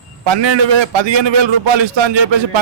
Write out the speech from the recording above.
12,000 15,000 రూపాయలు ఇస్తా అని చెప్పేసి.